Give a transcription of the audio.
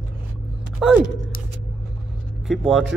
Hi. Keep watching.